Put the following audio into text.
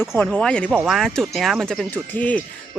ทุกคนเพราะว่าอย่างที่บอกว่าจุดเนี้ยมันจะเป็นจุดที่